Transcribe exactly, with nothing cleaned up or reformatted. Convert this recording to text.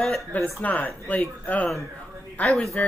But it's not. Like, um, I was very.